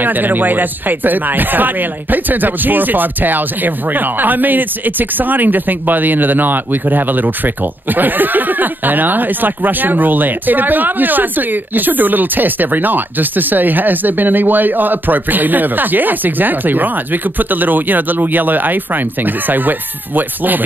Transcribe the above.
Anyone's going to wee, that's Pete's domain. So really. Pete turns up with 4 or 5 towels every night. I mean, it's exciting to think by the end of the night we could have a little trickle. You know, it's like Russian roulette. You should do a little test every night just to see, has there been any way appropriately nervous? Yes, exactly right. We could put the little, you know, the little yellow A-frame things that say wet floor.